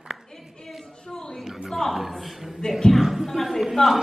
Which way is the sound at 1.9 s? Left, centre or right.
Centre.